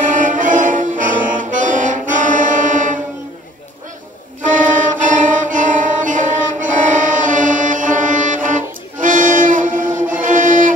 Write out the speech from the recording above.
(no speech)